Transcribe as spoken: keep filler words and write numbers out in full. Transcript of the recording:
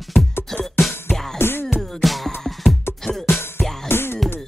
Ga hooga. Ga hoo.